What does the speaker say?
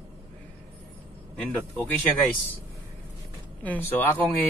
Nindot. Okay siya, guys. So akong.